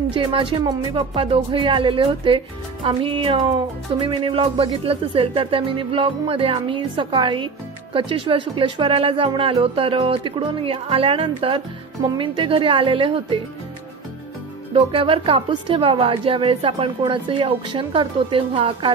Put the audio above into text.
जे माझे mummy papa दोघंही आलेले होते. आम्ही तुम्ही मिनी व्लॉग बघितलंच असेल तर त्या मिनी व्लॉगमध्ये आम्ही सकाळी कचेश्वर शुक्लेश्वराला जाऊन आलो. तर तिकडून आल्यानंतर मम्मी ते घरी आलेले होते. डोक्यावर कापूस ठेवावा ज्यावेळेस आपण कोणाचंही औक्षण करतो तेव्हा.